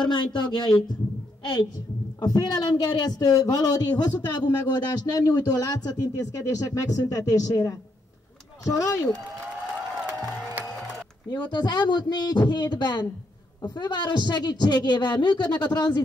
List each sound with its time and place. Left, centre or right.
0.0 s a woman's voice: left
2.1 s a woman's voice: left
11.2 s a man's voice: left